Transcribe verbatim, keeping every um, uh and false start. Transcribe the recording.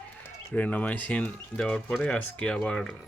Renamycin দেওয়ার পরে আজকে আবার।